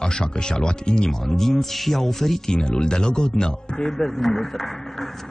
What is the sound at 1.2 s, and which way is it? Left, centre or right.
Speech, centre.